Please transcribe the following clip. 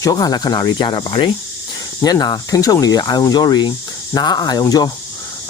ရောဂါလက္ခဏာတွေပြတတ်ပါတယ်။မျက်နှာထိန်းချုပ်နေတဲ့အာရုံကြောတွေနားအာရုံကြော။